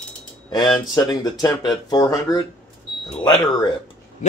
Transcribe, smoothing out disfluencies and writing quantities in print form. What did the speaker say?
And setting the temp at 400, and let her rip.